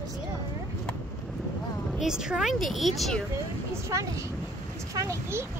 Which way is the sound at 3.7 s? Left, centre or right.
Right.